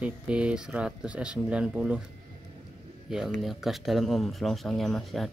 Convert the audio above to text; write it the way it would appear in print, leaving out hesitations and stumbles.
CB 100 S90 ya Om ya, gas dalam Om, selongsongnya masih ada.